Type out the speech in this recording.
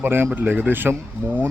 പറയാൻ പറ്റില്ല. ഏകദേശം 3